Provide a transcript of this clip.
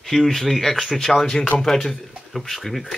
Hugely extra challenging compared to, oops, excuse me,